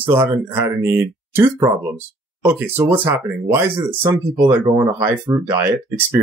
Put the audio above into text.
Still haven't had any tooth problems. Okay, so what's happening? Why is it that some people that go on a high fruit diet experience